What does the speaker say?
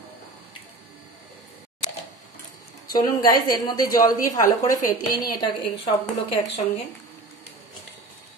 চলুন গাইজ, এর মধ্যে জল দিয়ে ভালো করে ফেটিয়ে নিই এটা সবগুলোকে একসঙ্গে।